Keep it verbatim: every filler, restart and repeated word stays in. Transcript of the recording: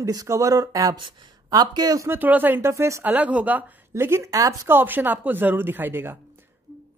Discover और apps, आपके उसमें थोड़ा सा इंटरफेस अलग होगा, लेकिन ऐप्स का ऑप्शन आपको ज़रूर दिखाई देगा।